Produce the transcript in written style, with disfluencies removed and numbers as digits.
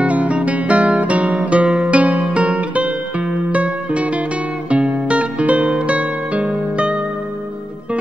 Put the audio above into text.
(no speech)